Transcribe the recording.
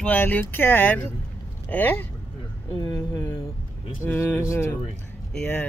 While you can. Eh? This is history. Yeah.